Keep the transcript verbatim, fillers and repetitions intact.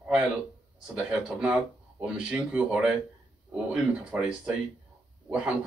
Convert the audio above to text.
Ceel saddexiyo tobnaad oo mashiinkii hore uu iminka fadhiistay waxaan.